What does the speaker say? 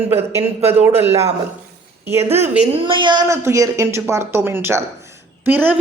என்பதோடு அல்லாமல் எது வெண்மையான துயர் என்று பார்த்தோம் என்றால் பிறவி.